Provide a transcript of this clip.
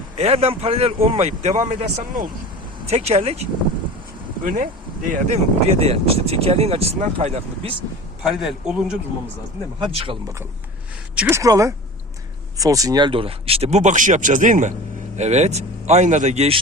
Eğer ben paralel olmayıp devam edersem ne olur? Tekerlek öne değer, değil mi? Buraya değer. İşte tekerleğin açısından kaynaklı biz paralel olunca durmamız lazım, değil mi? Hadi çıkalım bakalım. Çıkış kuralı sol sinyal doğru. İşte bu bakışı yapacağız, değil mi? Evet. Aynada geç.